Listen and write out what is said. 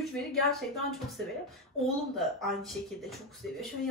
Mücveri gerçekten çok severim. Oğlum da aynı şekilde çok seviyor. Şöyle.